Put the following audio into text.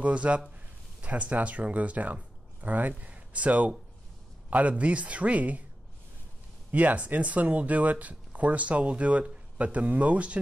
Goes up, testosterone goes down. All right? So out of these three, yes, insulin will do it, cortisol will do it, but the most